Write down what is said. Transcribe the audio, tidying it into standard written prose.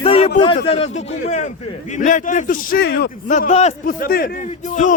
Заєбуться. Зараз документи. Блять, не вдуши його, надасть, пусти. Все.